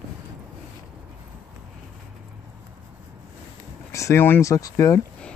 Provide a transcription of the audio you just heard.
Ceilings looks good.